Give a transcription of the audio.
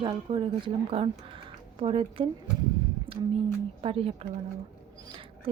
জাল করে রেখেছিলাম, কারণ পরের দিন আমি পাটিসাপটা বানাবো। তো।